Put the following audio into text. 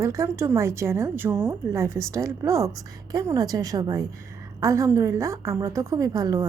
Welcome to my channel Jhumur lifestyle blogs. কেমন আছেন সবাই? আলহামদুলিল্লাহ, আমরা তো খুবই ভালো।